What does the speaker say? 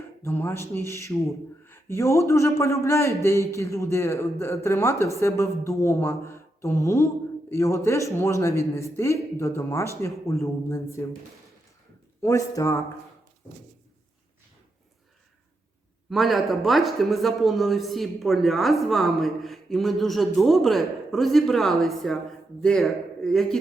Домашній щур. Його дуже полюбляють деякі люди тримати в себе вдома, тому його теж можна віднести до домашніх улюбленців. Ось так. Малята, бачите, ми заповнили всі поля з вами, і ми дуже добре розібралися, де які.